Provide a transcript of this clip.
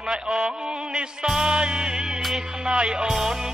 ណៃអងនិស័យខ្នើយអូន។